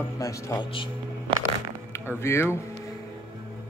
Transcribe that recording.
Nice touch. Our view.